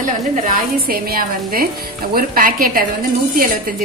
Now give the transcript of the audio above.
அதில் வந்து இந்த ராகி சேமியா வந்து ஒரு பேக்கெட் அது வந்து 175.